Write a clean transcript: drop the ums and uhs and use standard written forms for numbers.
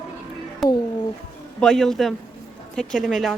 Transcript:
Oo, bayıldım. Tek kelimeyle.